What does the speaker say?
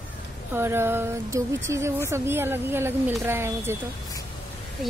और जो भी चीज़ है वो सभी अलग ही अलग मिल रहा है मुझे तो।